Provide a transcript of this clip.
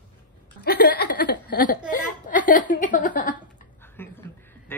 그래.